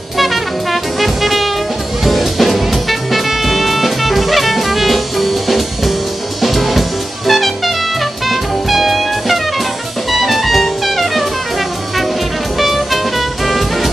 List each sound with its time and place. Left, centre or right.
0.2 s brass instrument: centre
2.0 s music: centre
12.5 s music: centre